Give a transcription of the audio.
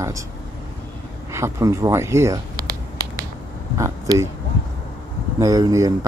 Happened right here at the Neonian